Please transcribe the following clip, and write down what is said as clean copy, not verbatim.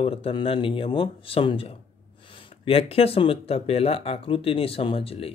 વર્તનના નિયમો સમજાવો. વ્યાખ્યા સમજતા પહેલાં આકૃતિની સમજ લઈએ.